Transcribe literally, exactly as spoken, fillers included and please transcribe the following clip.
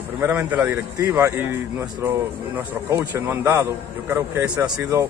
Primeramente la directiva y nuestro, nuestro coach nos han dado. Yo creo que ese ha sido.